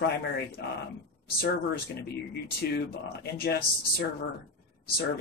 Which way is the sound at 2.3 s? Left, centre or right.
Left.